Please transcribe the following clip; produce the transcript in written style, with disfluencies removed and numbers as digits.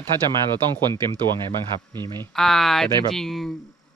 ถ้าจะมาเราต้องควรเตรียมตัวไงบ้างครับ มีไหม จะได้แบบ จริงๆ